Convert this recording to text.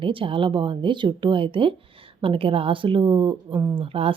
చాలా బాగుంది. చుట్టూ అయితే మనకి రాసులు రాసి.